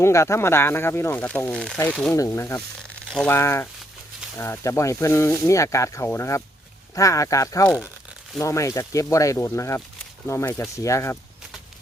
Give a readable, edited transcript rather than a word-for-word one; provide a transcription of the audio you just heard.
ถุงกับธรรมดานะครับ พี่น้องก็ต้องใส่ถุงหนึ่งนะครับ เพราะว่า จะบ่ให้เพิ่นมีอากาศเข้านะครับ ถ้าอากาศเข้า หน่อไม้จะเก็บบ่ได้โดนนะครับหน่อไม้จะเสียครับ